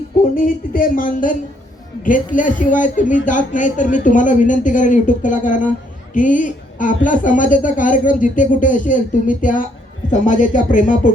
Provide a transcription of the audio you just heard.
कोणीही तिथे मानधन घेतल्याशिवाय तुम्ही जात नाही. तर मी तुम्हाला विनंती करेन यूट्यूब कलाकारांना की आपला समाजाचा कार्यक्रम जिथे कुठे असेल, तुम्ही त्या समाजाच्या प्रेमापोटी.